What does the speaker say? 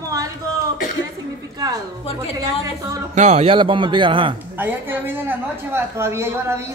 Algo que tiene significado. Porque ya que todos los... No, ya les vamos a explicar, ajá. Ayer que yo vine en la noche, va, todavía yo la vi.